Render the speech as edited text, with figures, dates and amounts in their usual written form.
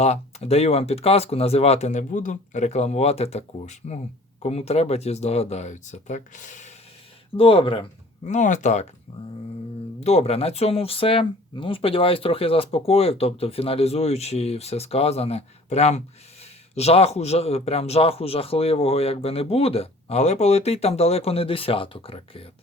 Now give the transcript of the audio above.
Даю вам підказку, називати не буду, рекламувати також. Ну, кому треба, ті здогадаються, так? Добре. Ну, ось так. Добре, на цьому все. Ну, сподіваюсь, трохи заспокоїв, тобто, фіналізуючи все сказане, прям жаху жахливого якби не буде, але полетить там далеко не десяток ракет.